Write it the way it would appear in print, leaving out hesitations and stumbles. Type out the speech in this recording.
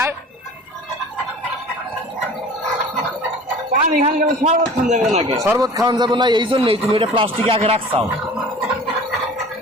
পানি খান গেলে শরবত খান যাবে নাকি? শরবত খাওয়ান যাবো না, এই জন্যই তুমি এটা প্লাস্টিকে আগে রাখছাও।